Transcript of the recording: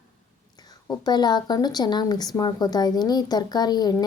ಉಪ್ಪೆಲ್ಲ ಹಾಕ್ಕೊಂಡು ಚೆನ್ನಾಗಿ ಮಿಕ್ಸ್ ಮಾಡ್ಕೋತಾ ಇದ್ದೀನಿ. ತರಕಾರಿ ಎಣ್ಣೆ.